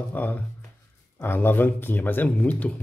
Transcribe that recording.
a alavanquinha, mas é muito ruim.